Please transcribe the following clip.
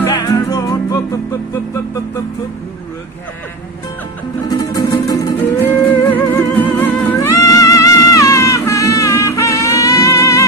And roll, hurricane.